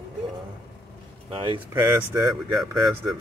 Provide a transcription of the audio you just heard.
Now he's past that. We got past that.